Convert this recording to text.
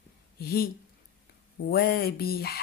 هي.